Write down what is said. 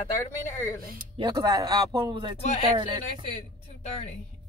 30 minutes early. Yeah, because our appointment was at 2:30. Well, actually, they said 2:30.